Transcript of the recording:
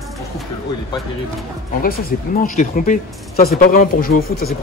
Je trouve que le haut il est pas terrible. En vrai, ça c'est. Non, tu t'es trompé. Ça c'est pas vraiment pour jouer au foot, ça c'est pour.